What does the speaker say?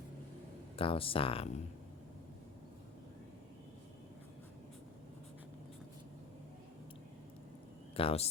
93 9